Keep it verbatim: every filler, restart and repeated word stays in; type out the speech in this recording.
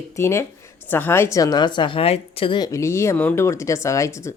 വ്യക്തിനെ സഹായിച്ചു. ആ സഹായിച്ചത് വലിയ എമൗണ്ട് കൊടുത്തിട്ടാണ് സഹായിച്ചത്.